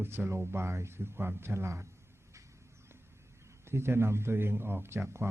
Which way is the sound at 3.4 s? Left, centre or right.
Right.